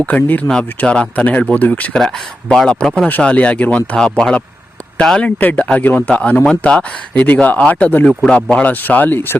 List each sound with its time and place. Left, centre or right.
0.0 s a man's voice: centre
1.9 s speech: centre
3.1 s a man's voice: centre
8.0 s a man's voice: centre; by 9.4 s left